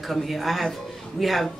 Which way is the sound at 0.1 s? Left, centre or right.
Centre.